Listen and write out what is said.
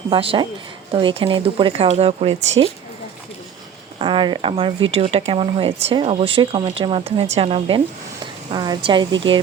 বাসায়। তো এখানে দুপুরে খাওয়া দাওয়া করেছি। আর আমার ভিডিওটা কেমন হয়েছে অবশ্যই কমেন্টের মাধ্যমে জানাবেন। আর চারিদিকের।